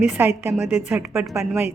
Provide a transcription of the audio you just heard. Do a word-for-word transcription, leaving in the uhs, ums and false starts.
साहित्यामध्ये झटपट बनवायचं.